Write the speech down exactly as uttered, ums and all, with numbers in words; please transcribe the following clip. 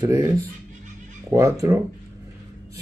tres, cuatro.